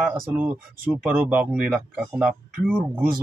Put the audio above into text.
అసలు సూపర్ బాగుంది ఇలా కాకుండా ప్యూర్ గూస్.